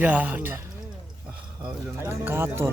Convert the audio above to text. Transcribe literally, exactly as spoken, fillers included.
বিরাট কাতল।